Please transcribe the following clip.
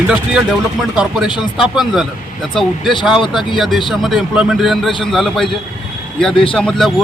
Industrial development corporation स्थापन झालं. त्याचा उद्देश हा होता की या देशामध्ये एम्प्लॉयमेंट जनरेशन झालं पाहिजे, या देशामधल्या.